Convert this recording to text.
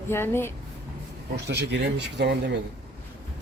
Yani Koçtaş'a gelelim hiçbir zaman demedin.